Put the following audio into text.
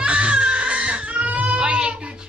ওই একটু।